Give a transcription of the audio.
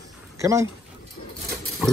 Come on.